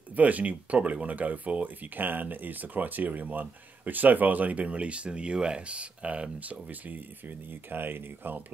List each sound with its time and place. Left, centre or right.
0.1 s speech: right
7.7 s speech: right